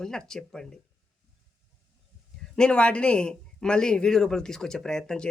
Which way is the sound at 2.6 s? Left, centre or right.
Left.